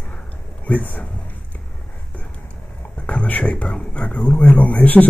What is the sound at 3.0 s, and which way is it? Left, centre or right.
Speech, left.